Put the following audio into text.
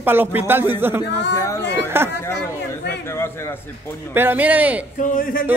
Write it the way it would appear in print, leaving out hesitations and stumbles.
Para el hospital. No, eso es demasiado, demasiado. Eso te va a hacer así, puño. Pero mire, ve.